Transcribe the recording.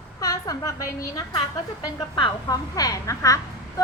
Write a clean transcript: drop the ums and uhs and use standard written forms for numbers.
ค่ะสำหรับใบนี้นะคะก็จะเป็นกระเป๋าคล้องแขนนะคะ